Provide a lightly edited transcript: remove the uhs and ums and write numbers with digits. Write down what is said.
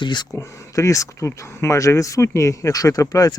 Тріску. Тріск тут майже відсутній, якщо і трапляється,